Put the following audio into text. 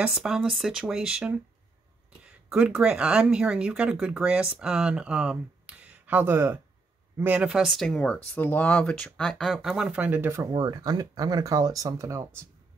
On the situation. I'm hearing you've got a good grasp on how the manifesting works. The law of I want to find a different word. I'm going to call it something else.